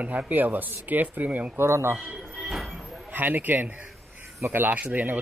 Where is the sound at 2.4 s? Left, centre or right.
Centre.